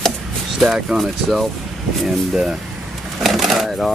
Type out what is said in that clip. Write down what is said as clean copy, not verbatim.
Stack on itself and tie it off.